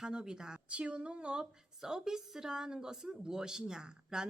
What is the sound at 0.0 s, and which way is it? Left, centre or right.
Speech, right.